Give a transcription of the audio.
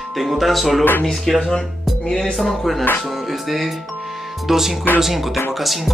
Tengo tan solo, ni siquiera son, miren esta mancuerna, eso es de 2.5 y 2.5, tengo acá 5.